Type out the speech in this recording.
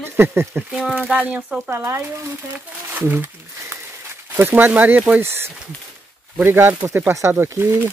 Tem uma galinha solta lá e eu não quero que ela Pois, comadre Maria, pois, obrigado por ter passado aqui.